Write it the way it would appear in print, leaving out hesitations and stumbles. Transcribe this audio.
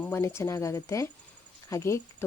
ತುಂಬಾ ಚೆನ್ನಾಗಾಗುತ್ತೆ. ಹಾಗೆ.